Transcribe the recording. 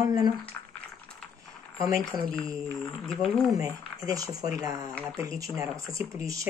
Mollano, aumentano di volume ed esce fuori la pellicina rosa, si pulisce.